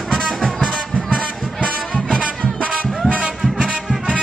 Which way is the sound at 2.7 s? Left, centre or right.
Right.